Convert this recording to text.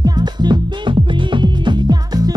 Got to be free. Got to.